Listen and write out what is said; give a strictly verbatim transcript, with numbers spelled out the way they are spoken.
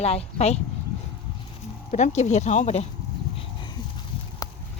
ลายๆไป ไปน้ำเก็บเห็ดเฮาบ่เดี๋ยว